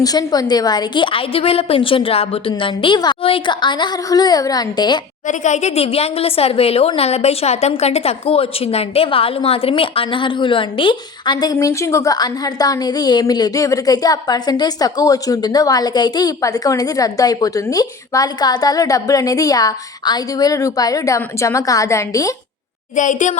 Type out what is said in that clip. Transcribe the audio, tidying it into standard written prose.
Pension పొందే వారికి 5,000 pension రాబోతుందండి. So ఇక అనర్హులు ఎవరు అంటే, ఎవరికైతే దివ్యాంగుల సర్వేలో 40% కంటే తక్కువ వచ్చిందంటే వాళ్ళు మాత్రమే అనర్హులు అండి. అంతకు మించి ఇంకొక అనర్హత అనేది ఏమీ లేదు. ఎవరికైతే ఆ పర్సంటేజ్ తక్కువ వచ్చి ఉంటుందో వాళ్ళకైతే ఈ పథకం అనేది రద్దు అయిపోతుంది. వాళ్ళ ఖాతాలో డబ్బులు అనేది 5,000 రూపాయలు జమ కాదండి. ఇదైతే.